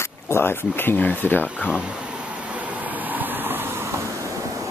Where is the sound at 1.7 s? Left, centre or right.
Centre.